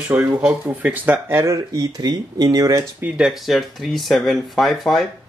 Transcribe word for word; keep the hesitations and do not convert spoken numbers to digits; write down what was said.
Show you how to fix the error E three in your H P DeskJet three seven five five.